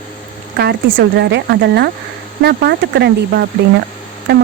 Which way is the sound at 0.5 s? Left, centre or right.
Right.